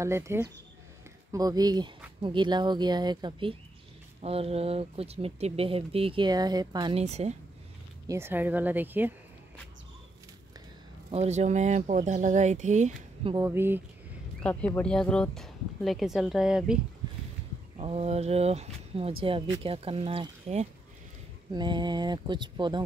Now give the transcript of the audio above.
डाले थे वो भी गीला हो गया है काफ़ी, और कुछ मिट्टी बह भी गया है पानी से। ये साइड वाला देखिए। और जो मैं पौधा लगाई थी वो भी काफ़ी बढ़िया ग्रोथ लेके चल रहा है अभी। और मुझे अभी क्या करना है, मैं कुछ पौधों।